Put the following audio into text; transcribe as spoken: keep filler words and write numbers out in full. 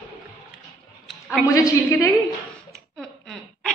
अब मुझे छील के देगी?